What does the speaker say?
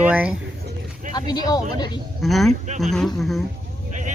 วย อัดวิดีโอบ่เดี๋ยวนี้ อือฮึอือฮึอือฮึ.